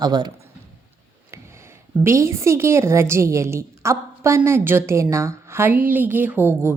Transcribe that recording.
ಅವರು. ಬೇಸಿಗೆ ರಜೆಯಲ್ಲಿ ಅಪ್ಪನ ಜೊತೆ ನಾ ಹಳ್ಳಿಗೆ ಹೋಗುವೆ.